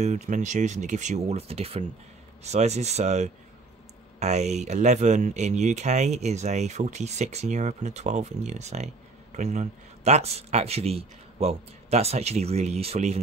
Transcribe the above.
Men's shoes, and it gives you all of the different sizes. So a 11 in UK is a 46 in Europe and a 12 in USA. 29. That's actually, well, that's actually really useful, even.